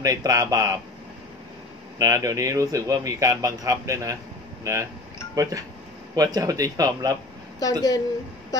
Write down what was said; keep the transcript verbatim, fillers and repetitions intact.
ในตราบาป นะเดี๋ยวนี้รู้สึกว่ามีการบังคับด้วยนะนะว่าจะ ว่าเจ้าจะยอมรับ ตอนเย็นต